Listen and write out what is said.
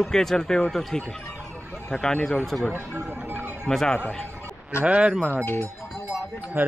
के चलते हो तो ठीक है, थकान is also good, मज़ा आता है। हर महादेव, हर।